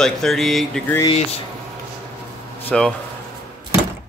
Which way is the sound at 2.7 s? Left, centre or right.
Centre.